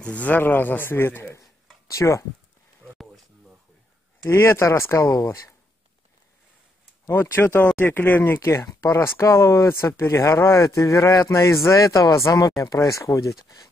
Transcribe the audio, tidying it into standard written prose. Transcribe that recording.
Зараза, свет. Чё? И это раскололось. Вот что-то те клеммники пораскалываются, перегорают. И, вероятно, из-за этого замыкание происходит.